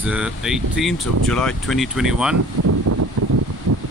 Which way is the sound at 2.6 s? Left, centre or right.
Right.